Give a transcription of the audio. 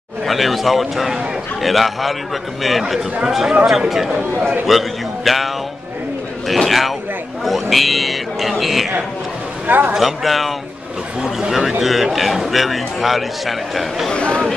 My name is Howard Turner, and I highly recommend the Confucius Soup Kitchen. Whether you down and out or in and in, come down. The food is very good and very highly sanitized.